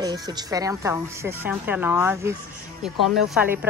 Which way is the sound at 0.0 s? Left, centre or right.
Centre.